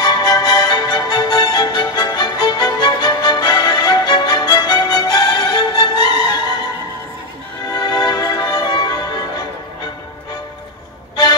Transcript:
(no speech)